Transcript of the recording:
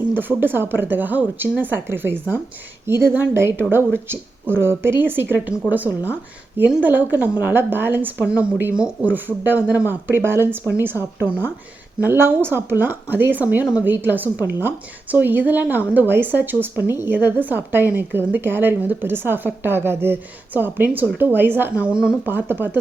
இந்த ஃபுட்டு சாப்பிட்றதுக்காக ஒரு சின்ன சாக்ரிஃபைஸ் தான். இதுதான் டயட்டோட ஒரு பெரிய சீக்ரெட்டுன்னு கூட சொல்லலாம். எந்த அளவுக்கு நம்மளால் பேலன்ஸ் பண்ண முடியுமோ ஒரு ஃபுட்டை வந்து நம்ம அப்படி பேலன்ஸ் பண்ணி சாப்பிட்டோன்னா நல்லாவும் சாப்பிட்லாம், அதே சமயம் நம்ம வெயிட் லாஸும் பண்ணலாம். ஸோ இதில் நான் வந்து வைஸாக சூஸ் பண்ணி எதை எது சாப்பிட்டா எனக்கு வந்து கேலரி வந்து பெருசாக அஃபெக்ட் ஆகாது ஸோ அப்படின்னு சொல்லிட்டு வைஸாக நான் ஒன்று ஒன்று பார்த்து பார்த்து.